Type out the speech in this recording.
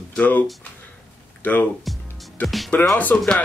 Dope, dope, dope. But it also got